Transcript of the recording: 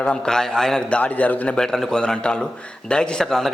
ఆయనకు దాడి జరుగుతూనే బెటర్ అని కొందరు అంటారు. దయచేసి అట్లా.